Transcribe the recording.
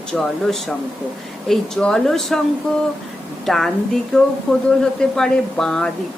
জলশঙ্খ। এই জলশঙ্খ ডান দিকেও খোদল হতে পারে, বাঁ দিকেও।